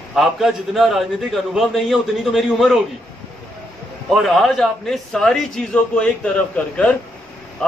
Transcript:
आपका जितना राजनीतिक अनुभव नहीं है उतनी तो मेरी उम्र होगी, और आज आपने सारी चीजों को एक तरफ कर कर।